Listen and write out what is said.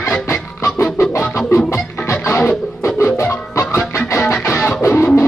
(no speech)